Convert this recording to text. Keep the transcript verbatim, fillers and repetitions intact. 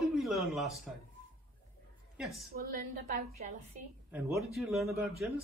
Did we learn last time? Yes. We learned about jealousy. And what did you learn about jealousy?